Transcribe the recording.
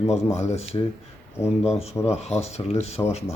Yılmaz Mahallesi, ondan sonra Hasırlı Savaş Mahallesi.